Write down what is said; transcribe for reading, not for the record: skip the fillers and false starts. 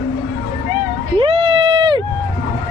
Yay!